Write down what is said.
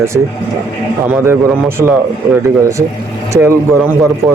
আমাদের গরম মশলা রেডি করেছি। তেল গরম হওয়ার পর।